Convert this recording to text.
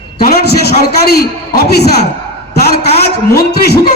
কারণ সে সরকারি অফিসার, তার কাজ মন্ত্রী।